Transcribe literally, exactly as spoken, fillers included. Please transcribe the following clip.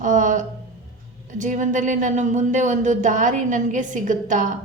ಜೀವನದಲ್ಲಿ ನನ್ನ ಮುಂದೆ ಒಂದು ದಾರಿ ನನಗೆ ಸಿಗುತ್ತಾ?